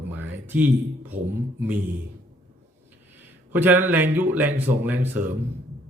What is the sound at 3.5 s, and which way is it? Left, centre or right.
Speech, centre.